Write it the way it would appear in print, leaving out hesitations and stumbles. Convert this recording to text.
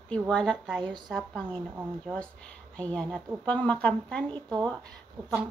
Tiwala tayo sa Panginoong Diyos. Ayan, at upang makamtan ito, upang